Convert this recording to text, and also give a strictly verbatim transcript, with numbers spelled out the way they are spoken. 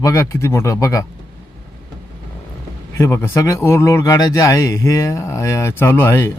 बघा किती मोठं, बघा हे बघा, सगळे ओव्हरलोड गाड्या ज्या आहे हे अ, चालू आहे.